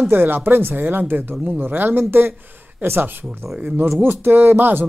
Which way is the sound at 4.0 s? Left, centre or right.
Right.